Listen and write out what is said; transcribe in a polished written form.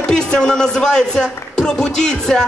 Пісня, вона називається «Пробудіться».